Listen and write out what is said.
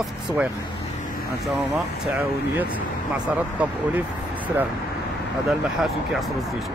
في التسويق. انت هما تعاونية معصرة طوب اوليف السراغنة، هذا المحل فين كيعصروا الزيتون.